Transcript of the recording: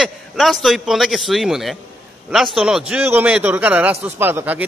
ラスト1本だけスイムね。ラストの15メートルからラストスパートかけ。